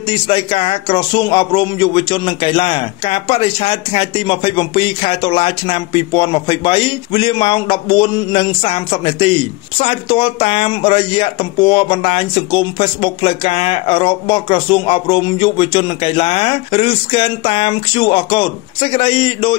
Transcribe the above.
ទីស្តីការក្រសួងអប់រំយុវជននិងកីឡា។ ការបរិច្ឆេទថ្ងៃទី27ខែតុលាឆ្នាំ2023 វេលាម៉ោង14:30នាទី ផ្សាយផ្ទាល់តាមរយៈទំព័របណ្ដាញសង្គម Facebook ផ្លូវការរបស់ក្រសួងអប់រំយុវជននិងកីឡា ឬ scan តាម QR code។ សេចក្តីដូច